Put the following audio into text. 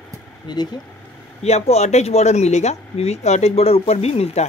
ये देखिए, ये आपको अटैच बॉर्डर मिलेगा, अटैच बॉर्डर ऊपर भी मिलता है।